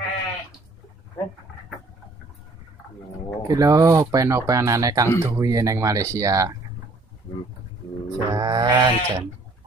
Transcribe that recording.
Iki lho open-openane Kang Dwi ning Malaysia. Jan, jan.